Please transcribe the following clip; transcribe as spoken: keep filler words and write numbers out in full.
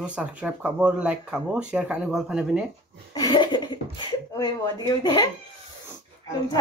Subscribe khabo, like khabo, share khane gol phane bine. Oi, mo dige.